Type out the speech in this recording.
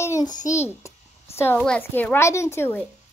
And seek. So let's get right into it.